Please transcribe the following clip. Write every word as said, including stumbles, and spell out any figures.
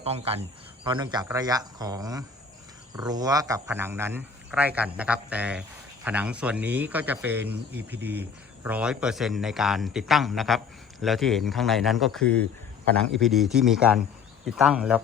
ป้องกัน เพราะเนื่องจากระยะของ รั้วกับผนังนั้นใกล้กันนะครับ แต่ผนังส่วนนี้ก็จะเป็น อี พี ดี ร้อยเปอร์เซ็นต์ในการติดตั้งนะครับ แล้วที่เห็นข้างในนั้นก็คือผนัง อี พี ดี ที่มีการติดตั้งแล้ว